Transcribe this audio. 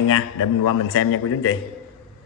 Nha, để mình qua mình xem nha cô chú anh chị.